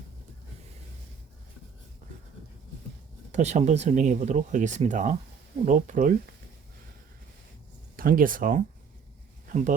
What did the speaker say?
다시 한번 설명해 보도록 하겠습니다. 로프를 당겨서 한번.